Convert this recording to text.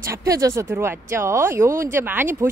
잡혀져서 들어왔죠. 요 이제 많이.